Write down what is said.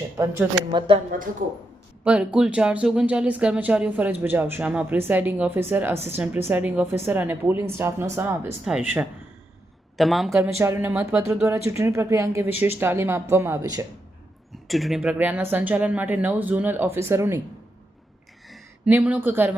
75 મતદાન મથકો પર કુલ 439 કર્મચારીઓ ફરજ બજાવશે. આમાં Presiding officer, assistant presiding officer અને પોલિંગ સ્ટાફનો સમાવેશ થાય છે. તમામ કર્મચારીઓને મતપત્રો દ્વારા ચૂંટણી પ્રક્રિયા અંગે વિશેષ તાલીમ આપવામાં આવે છે. ચૂંટણી પ્રક્રિયાના સંચાલન માટે નવ ઝોનલ ઓફિસરોની નિમણૂક કરવા.